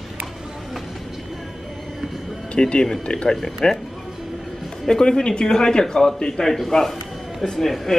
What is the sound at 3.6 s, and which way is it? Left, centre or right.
Speech, left.